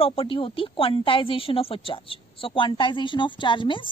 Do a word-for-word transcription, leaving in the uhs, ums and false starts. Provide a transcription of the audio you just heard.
Property होती quantization of a charge. So quantization of charge means.